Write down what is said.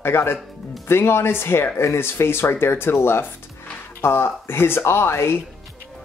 I got a thing on his hair and his face right there to the left. His eye.